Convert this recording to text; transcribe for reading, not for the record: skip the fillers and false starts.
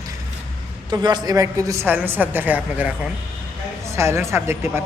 তো ভিউয়ার্স, এবার একটু সাইলেন্সার দেখাই আপনাদের। এখন সাইলেন্সার দেখতে পাচ্ছেন।